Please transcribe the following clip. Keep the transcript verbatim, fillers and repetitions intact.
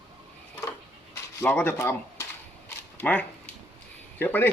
เราก็จะตำ มา เชฟไปดิ